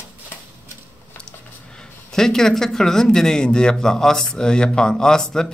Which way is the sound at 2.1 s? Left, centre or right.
Centre.